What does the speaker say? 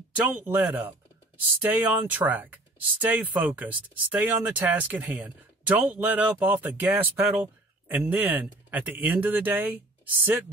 Don't let up. Stay on track. Stay focused. Stay on the task at hand. Don't let up off the gas pedal. And then at the end of the day, sit